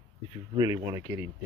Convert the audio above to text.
If you really want to get in